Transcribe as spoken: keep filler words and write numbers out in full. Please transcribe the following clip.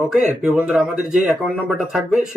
ওকে প্রিয় বন্ধুরা, আমাদের যে অ্যাকাউন্ট নাম্বারটা থাকবে।